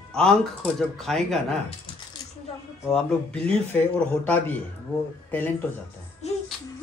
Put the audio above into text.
आंख को जब खाएगा ना, तो हम लोग बिलीफ है और होता भी है, वो टैलेंट हो जाता है।